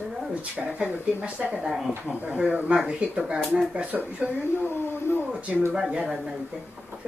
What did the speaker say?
うちから通っていましたから、マル秘とかなんかそういうのの事務はやらないで。